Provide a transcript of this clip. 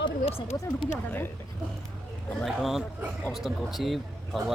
আমরা এখন অবস্থান করছি।